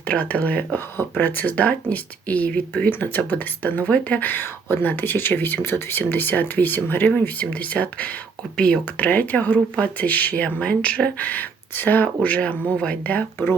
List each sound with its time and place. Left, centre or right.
0.1 s speech: left
9.0 s speech: left